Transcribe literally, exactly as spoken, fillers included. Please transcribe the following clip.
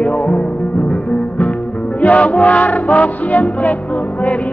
Yo guardo siempre tu querido.